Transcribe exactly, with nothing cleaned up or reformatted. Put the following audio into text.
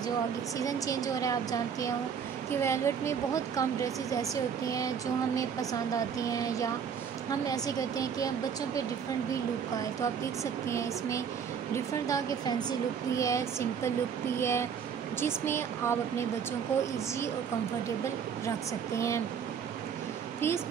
जो आगे season change हो रहा है, आप जानते हो कि वेलवेट में बहुत कम ड्रेसेस ऐसे होते हैं जो हमें पसंद आती हैं या हम ऐसे कहते हैं कि हम बच्चों पे डिफरेंट भी लुक आए। तो आप देख सकते हैं इसमें डिफरेंट तरह के फैंसी लुक भी है, सिंपल लुक भी है, जिसमें आप अपने बच्चों को इजी और कंफर्टेबल रख सकते हैं। प्लीज़।